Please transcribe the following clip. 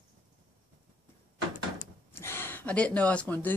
I didn't know I was going to do